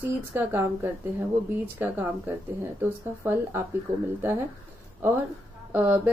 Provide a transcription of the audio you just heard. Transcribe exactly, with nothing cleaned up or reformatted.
Seeds का काम करते हैं, वो बीज का काम करते हैं, तो उसका फल आप ही को मिलता है। और।